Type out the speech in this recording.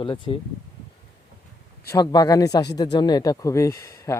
চলেছি। শখ বাগানি চাষিদের জন্য এটা খুবই।